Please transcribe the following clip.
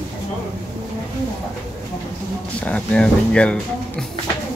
Saatnya tinggal.